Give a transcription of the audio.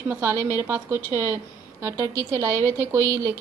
मसाले मेरे पास कुछ टर्की से लाए हुए थे कोई, लेकिन।